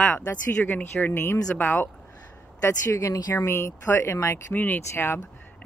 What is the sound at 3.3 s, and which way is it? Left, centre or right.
Speech, left.